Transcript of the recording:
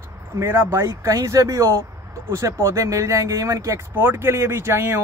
मेरा भाई कहीं से भी हो तो उसे पौधे मिल जाएंगे, इवन कि एक्सपोर्ट के लिए भी चाहिए हो।